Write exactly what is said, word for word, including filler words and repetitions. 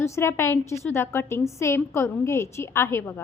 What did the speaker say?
दुसऱ्या पॅन्टची सुद्धा cutting same करून घ्यायची आहे बघा.